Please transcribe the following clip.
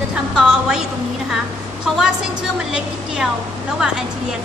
จะทำตอเอาไว้อยู่ตรงนี้นะคะ เพราะว่าเส้นเชื่อมมันเล็กนิดเดียว ระหว่าง anterior.